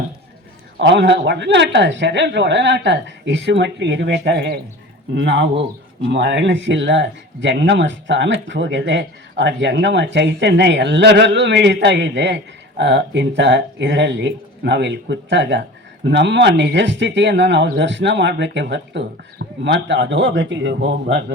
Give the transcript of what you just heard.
ಅವನ ಒಡನಾಟ, ಶರಣರ ಒಡನಾಟ ಇಷ್ಟು ಮಟ್ಟಿಗೆ ಇರಬೇಕಾದ್ರೆ ನಾವು ಮರಣಿಸಿಲ್ಲ, ಜಂಗಮ ಸ್ಥಾನಕ್ಕೆ ಹೋಗಿದೆ. ಆ ಜಂಗಮ ಚೈತನ್ಯ ಎಲ್ಲರಲ್ಲೂ ಮಿಳಿತಾ ಇದೆ. ಇಂಥ ಇದರಲ್ಲಿ ನಾವಿಲ್ಲಿ ಕೂತಾಗ ನಮ್ಮ ನಿಜ ಸ್ಥಿತಿಯನ್ನು ನಾವು ದರ್ಶನ ಮಾಡಬೇಕೇ ಹೊರತು ಮತ್ತು ಅಧೋ ಗತಿಗೆ ಹೋಗಬಾರ್ದು.